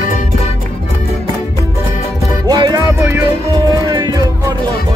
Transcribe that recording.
Wayra muyu muyu, orqo.